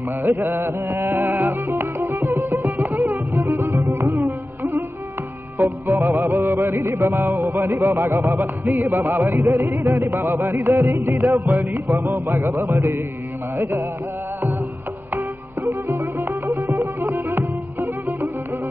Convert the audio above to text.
Ma.